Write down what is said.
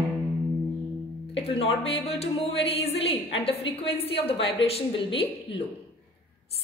It will not be able to move very easily and the frequency of the vibration will be low.